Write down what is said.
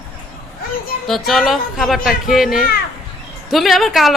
তো চলো খাবারটা খেয়ে নে। তুমি আবার কালো।